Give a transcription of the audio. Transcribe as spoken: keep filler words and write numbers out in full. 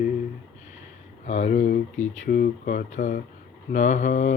আরো কিছু কথা না।